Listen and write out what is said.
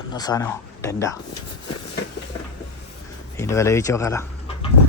എന്നാ സാധനം ടെന്റാ. ഇതിന്റെ വില ചോദിച്ചു നോക്കാലോ.